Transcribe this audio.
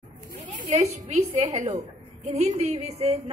In English, we say hello. In Hindi, we say.